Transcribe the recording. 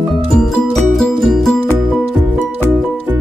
(no speech)